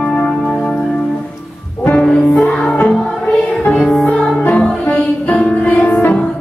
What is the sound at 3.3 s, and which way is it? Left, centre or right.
Music, centre.